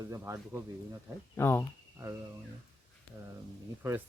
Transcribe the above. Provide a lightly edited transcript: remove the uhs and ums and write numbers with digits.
ভাৰতবৰ্ষৰ বিভিন্ন ঠাইত। আৰু মিনি ফৰেষ্ট।